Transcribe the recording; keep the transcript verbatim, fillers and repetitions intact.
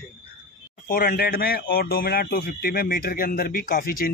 Four hundred में और Dominar to fifty में मीटर के अंदर भी काफ़ी चेंज।